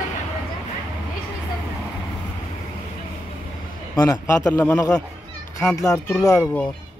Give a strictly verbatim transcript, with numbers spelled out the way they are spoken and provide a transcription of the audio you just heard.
Mana patirlar, manaqa qandlar turlari bor.